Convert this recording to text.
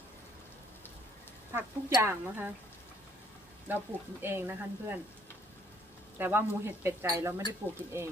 ผักทุกอย่างนะคะ เราปลูกกินเองนะคะเพื่อน แต่ว่าหมูเห็ดเป็ดไก่เราไม่ได้ปลูกกินเอง